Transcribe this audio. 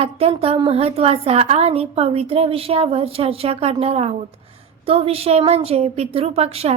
अत्यंत महत्त्वाचा आणि पवित्र विषयावर चर्चा करणार आहोत. तो विषय म्हणजे पितृपक्षात.